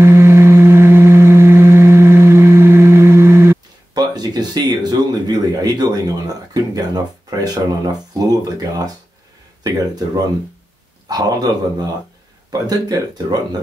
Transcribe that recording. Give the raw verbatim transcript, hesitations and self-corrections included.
But as you can see, it was only really idling on it. I couldn't get enough pressure and enough flow of the gas to get it to run harder than that. But I did get it to run.